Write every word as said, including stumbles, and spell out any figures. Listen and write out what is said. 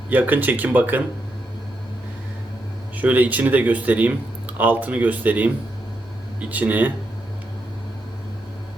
Yakın çekim bakın. Şöyle içini de göstereyim. Altını göstereyim. İçini.